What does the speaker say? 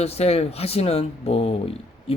셀 화신은 뭐.